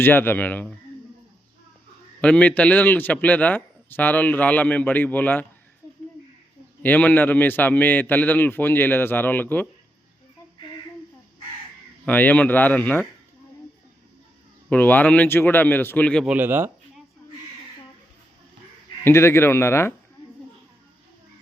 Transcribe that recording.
Sujatha madam. మరి మీ తల్లిదండ్రులకు చెప్పలేదా సార్ వాళ్ళు రాలా మేము బడికి పోలా? ఏమన్నారు? మీ తల్లిదండ్రులు ఫోన్ చేయలేదా సార్ వాళ్ళకు? ఏమంటారు, రారన్నా? ఇప్పుడు వారం నుంచి కూడా మీరు స్కూల్కే పోలేదా? ఇంటి దగ్గరే ఉన్నారా?